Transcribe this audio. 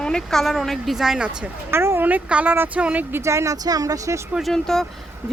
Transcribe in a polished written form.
অনেক কালার, অনেক ডিজাইন আছে, আরও অনেক কালার আছে, অনেক ডিজাইন আছে। আমরা শেষ পর্যন্ত।